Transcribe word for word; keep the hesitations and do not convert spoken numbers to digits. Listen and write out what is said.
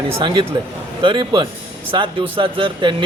सांगितलं, तरी पण सात दिवसात जर त्यांनी.